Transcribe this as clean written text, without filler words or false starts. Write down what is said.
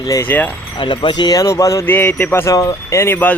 લે છે. એટલે પછી એનું પાછું દે તે પાછો એની બાજુ.